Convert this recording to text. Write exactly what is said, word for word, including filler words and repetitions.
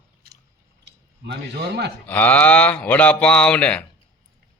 મામી જોરમાં છે. હા, વડાપાવ ને.